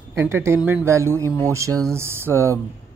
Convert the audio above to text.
Entertainment value, emotions.